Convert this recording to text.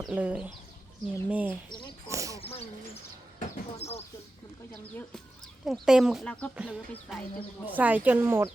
เลย เนี่ยแม่ ยังไม่ถอนออกมั่งเลยถอนออกจนมันก็ยังเยอะ ยังเต็ม เราก็เผลอไปใส่จนหมด ใส่จนหมด